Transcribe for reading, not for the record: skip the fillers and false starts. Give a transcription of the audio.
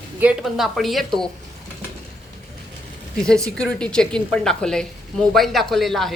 गेटमधनं आपण येतो, तिथे security check in पण दाखवलं आहे, मोबाईल दाखवलेला आहे.